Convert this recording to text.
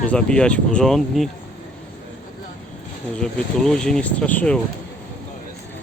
Zabijać porządni, żeby tu ludzi nie straszyło.